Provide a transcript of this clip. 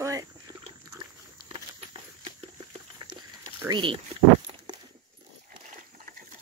What? Greedy.